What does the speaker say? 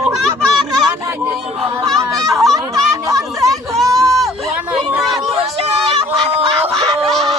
বাবারে হত্যা করছে গো। বিনা দোষে আমার বাবারে।